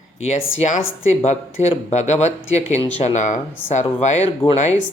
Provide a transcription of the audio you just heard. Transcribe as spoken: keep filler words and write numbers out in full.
యస్యాస్తి భక్తిర్భగవత్య కించన సర్వైర్గుణై.